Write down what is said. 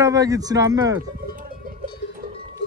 Tarafa gitsin Ahmet.